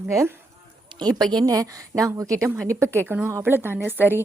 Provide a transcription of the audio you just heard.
இப்போ என்ன, நான் உங்ககிட்ட மன்னிப்பு கேட்கணும் அவ்வளோதானே, சரி.